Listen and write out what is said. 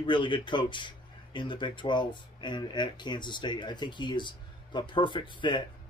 Really good coach in the Big 12 and at Kansas State. I think he is the perfect fit.